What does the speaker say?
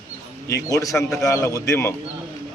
ఈ కోటి సంతకాల ఉద్యమం.